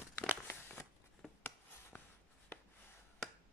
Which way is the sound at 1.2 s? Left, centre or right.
Centre.